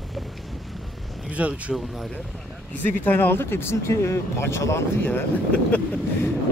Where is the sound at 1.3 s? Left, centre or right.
Right.